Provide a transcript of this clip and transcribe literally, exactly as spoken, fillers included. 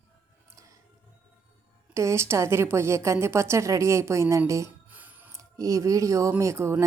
Taste అదిరిపోయే కంది పచ్చడి రెడీ అయిపోయిందండి. ఈ వీడియో మీకు.